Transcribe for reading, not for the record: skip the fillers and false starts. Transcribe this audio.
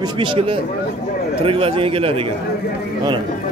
75 kilo tirik vaznga keladi ekan. Mana.